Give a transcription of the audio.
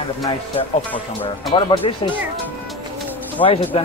Kind of nice offal somewhere. And what about this? Why is it then?